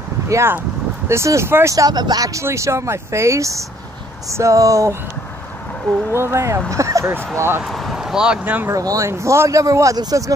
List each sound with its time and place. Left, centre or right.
0.3 s a man's voice: right
1.9 s speech: right
2.4 s a man's voice: right
6.1 s a man's voice: right
6.7 s a sound: right
7.3 s a man's voice: right
7.6 s a sound: centre
8.6 s a man's voice: right